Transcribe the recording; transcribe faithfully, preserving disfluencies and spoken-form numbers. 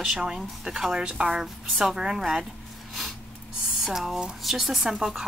Showing the colors are silver and red. So it's just a simple card.